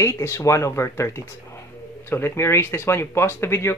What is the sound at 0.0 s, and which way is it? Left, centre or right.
Speech, left.